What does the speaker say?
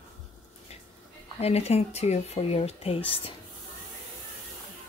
Anything to you for your taste.